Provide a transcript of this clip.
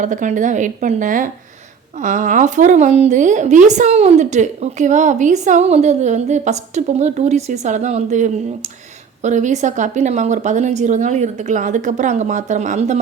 வரதுக்காண்டி தான் வெயிட் பண்ணேன். ஆஃபரும் வந்து வீசாவும் வந்துட்டு, ஓகேவா? வீசாவும் வந்து அது வந்து ஃபஸ்ட்டு போகும்போது டூரிஸ்ட் வீசாவில் தான் வந்து ஒரு வீசா காப்பி நம்ம அங்கே ஒரு 15-20 நாள் இருந்துக்கலாம். அதுக்கப்புறம் அங்கே மாத்திரம் அந்த.